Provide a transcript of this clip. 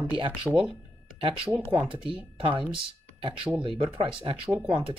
The actual quantity times actual labor price. Actual quantity.